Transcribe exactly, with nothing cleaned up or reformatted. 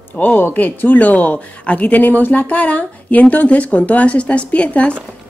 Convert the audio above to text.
¡Oh, qué chulo! Aquí tenemos la cara y entonces con todas estas piezas